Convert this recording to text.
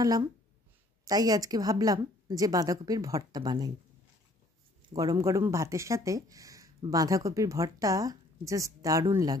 বানালাম, তাই আজকে ভাবলাম যে বাঁধাকপির ভর্তা বানাই। গরম গরম ভাতের সাথে বাঁধাকপির ভর্তা জাস্ট দারুণ লাগে।